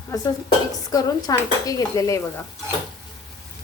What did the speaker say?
असं मिक्स करून छानपैकी घेतलेलं आहे बघा.